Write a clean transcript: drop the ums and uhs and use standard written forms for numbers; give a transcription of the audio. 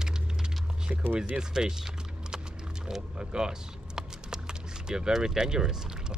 Check with this fish. Oh my gosh, it's still very dangerous.